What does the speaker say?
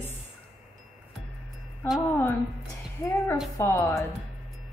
Oh, I'm terrified.